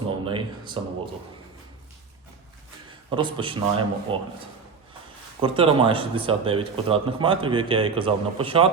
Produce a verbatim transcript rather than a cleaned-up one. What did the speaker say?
Основний санвузол. Розпочинаємо огляд. Квартира має шістдесят дев'ять квадратних метрів, як я і казав на початку.